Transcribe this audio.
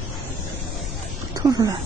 吐出来。